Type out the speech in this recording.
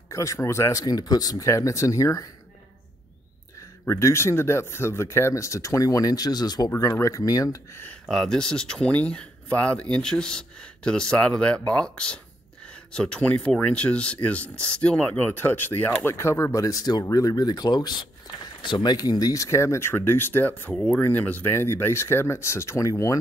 Customer was asking to put some cabinets in here. Reducing the depth of the cabinets to 21 inches is what we're going to recommend. This is 25 inches to the side of that box. So 24 inches is still not going to touch the outlet cover, but it's still really, really close. So making these cabinets reduced depth, or ordering them as vanity base cabinets, is 21.